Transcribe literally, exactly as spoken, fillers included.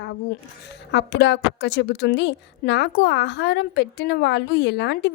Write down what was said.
అప్పుడు ఆ కుక్క చెబుతుంది, నాకు ఆహారం పెట్టిన వాళ్ళు ఎలాంటి.